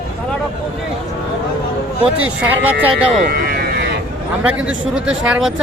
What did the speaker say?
25, ষাঁড় বাচ্চা এটাও। আমরা কিন্তু শুরুতে ষাঁড় বাচ্চা।